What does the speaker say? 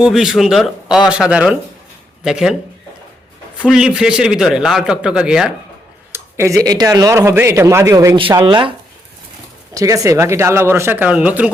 খুবই সুন্দর, অসাধারণ। দেখেন ফুললি ফ্রেশের ভিতরে লাল টকটকা গিয়ার। এই যে এটা নর হবে, এটা মাদি হবে ইনশাআল্লাহ। ঠিক আছে, বাকিটা আল্লাহ ভরসা, কারণ নতুন।